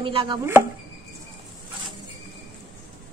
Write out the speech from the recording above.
আমি লাগাবো।